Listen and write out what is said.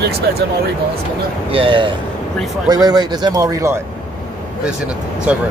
Expect MRE bars, but no. Yeah. Wait, wait, wait, there's MRE Light. It's in the, it's over.